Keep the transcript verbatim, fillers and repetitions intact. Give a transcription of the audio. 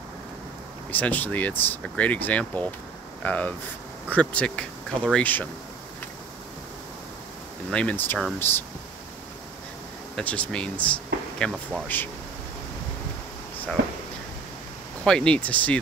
Essentially, it's a great example of cryptic coloration. In layman's terms, that just means camouflage. So, quite neat to see.